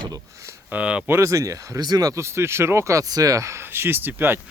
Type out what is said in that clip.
По резині. Резина тут стоїть широка, це 6,5.